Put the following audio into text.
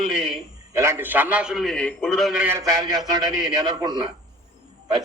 ఇలాంటి సన్నాసుల్ని కొల్లు రవీంద్ర గారు తయారు చేస్తున్నాడని నేను అనుకుంటున్నా.